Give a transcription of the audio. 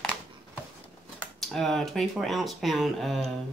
24 ounce pound of